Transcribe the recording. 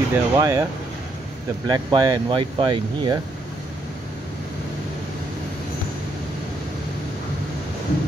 The wire, the black wire and white wire in here.